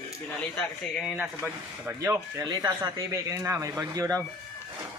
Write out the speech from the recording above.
Pinalita kasi kanina sa bagyo. Pinalita sa TV kanina, may bagyo daw.